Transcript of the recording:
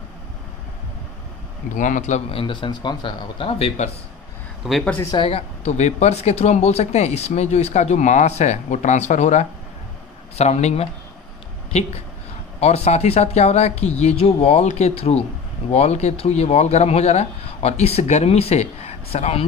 धुआं मतलब in the sense कौन सा होता है ना, वेपर्स। तो वेपर्स इससे आएगा, तो वेपर्स के थ्रू हम बोल सकते हैं इसमें जो इसका जो मास है वो ट्रांसफ़र हो रहा है सराउंडिंग में, ठीक। और साथ ही साथ क्या हो रहा है कि ये जो वॉल के थ्रू ये वॉल गर्म हो जा रहा है और इस गर्मी से सराउंडिंग।